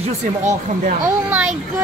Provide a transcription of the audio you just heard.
You'll see them all come down. Oh my